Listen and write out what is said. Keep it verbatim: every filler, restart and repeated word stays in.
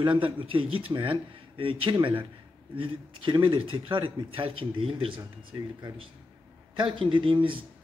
Söylemden öteye gitmeyen e, kelimeler, kelimeleri tekrar etmek telkin değildir zaten sevgili kardeşlerim. Telkin dediğimiz